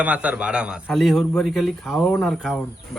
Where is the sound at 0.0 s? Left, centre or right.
Centre.